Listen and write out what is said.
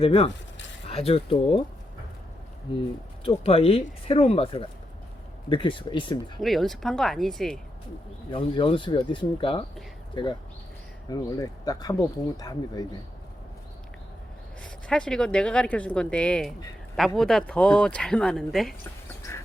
되면 아주 또 이 쪽파의 새로운 맛을 느낄 수가 있습니다. 이거 연습한 거 아니지? 연습이 어디 있습니까? 저는 원래 딱 한번 보면 다 합니다, 이게. 사실 이거 내가 가르쳐 준 건데 나보다 더 잘 마는데?